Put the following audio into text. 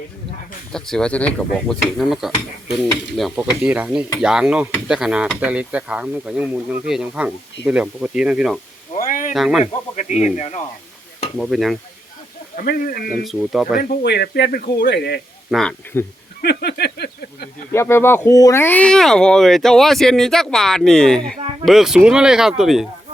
จักสิว่าจั่งใดก็บอกบ่ถืกนะ มันก็เป็นเรื่องปกติละ นี่ยางเนาะ แต่ขนาดแต่เหล็กแต่ขางมันก็ยังมุ่นยังเพยังพัง มันเป็นเรื่องปกตินะพี่น้อง โอ้ย ช่างมัน ของปกติแล้วเนาะ บ่เป็นหยัง ถ้ามัน นำสู่ต่อไป ถ้าเป็นผู้เอ้ยเปลี่ยนเป็นคู่เลยเด้ นั่น อย่าไปว่าคู่นะพ่อเอ้ย เจ้าว่าเส้นนี้จักบาทนี่ เบิกศูนย์มาเลยครับตัวนี้